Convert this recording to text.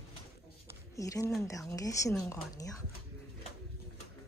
일했는데 안 계시는 거 아니야?